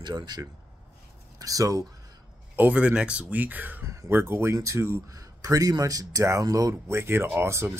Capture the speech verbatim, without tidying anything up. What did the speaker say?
Conjunction. So over the next week, we're going to pretty much download wicked awesome.